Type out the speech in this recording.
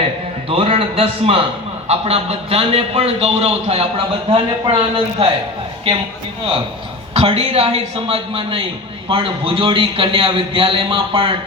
ધોરણ 10માં આપણા બધાને પણ ગૌરવ થાય, આપણા બધાને પણ આનંદ થાય કે ખડીર આહિર સમાજમાં નહીં પણ ભુજોડી કન્યા વિદ્યાલયમાં પણ.